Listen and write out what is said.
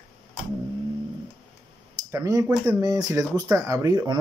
También cuéntenme si les gusta abrir o no.